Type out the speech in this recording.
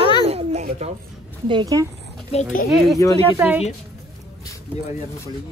बताओ। देखें। देखें। ये वाली कितने की है? ये वाली आपको पड़ेगी।